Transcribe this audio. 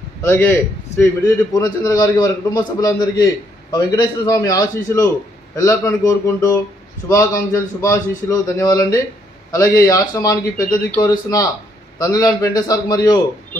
అలాగే శ్రీ మిడిరెడ్డి పూర్ణచంద్ర గారికి వారి కుటుంబ సభ్యులందరికీ ఆ వెంకటేశ్వర స్వామి ఆశీస్సులు ఎల్లప్పుడూ కోరుకుంటూ శుభాకాంక్షలు, శుభాశీస్సులు, ధన్యవాదాలండి. అలాగే ఈ ఆశ్రమానికి పెద్ద దిక్కు వరుస్తున్న తండ్రిలాంటి పెంటసార్కు మరియు.